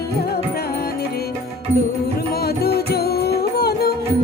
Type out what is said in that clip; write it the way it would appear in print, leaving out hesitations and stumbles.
প্রাণ রে, দুর্মদ যৌবন।